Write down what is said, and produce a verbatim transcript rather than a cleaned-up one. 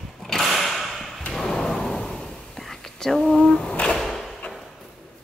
Back door.